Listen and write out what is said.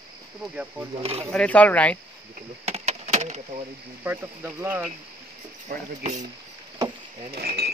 But it's all right. Part of the vlog. Part of the game. Anyway.